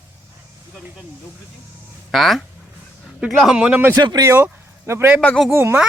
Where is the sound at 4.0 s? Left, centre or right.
Right.